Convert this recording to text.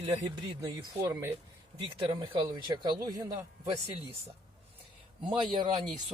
Для гібридної форми Віктора Михайловича Калугіна Василіса. Має ранній.